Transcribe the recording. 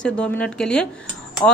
से 2 मिनट के लिए। और।